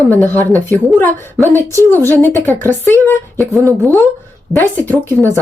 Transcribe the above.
У мене гарна фігура, в мене тіло вже не таке красиве, як воно було 10 років назад.